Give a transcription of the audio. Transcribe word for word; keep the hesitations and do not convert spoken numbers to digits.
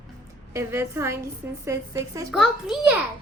Evet, hangisini seçsek seç. Gabriel.